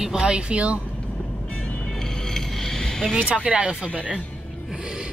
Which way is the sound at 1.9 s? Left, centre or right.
Centre.